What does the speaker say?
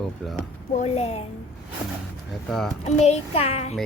ปเหรอ โปแลนด์ แล้วก็ อเมริกา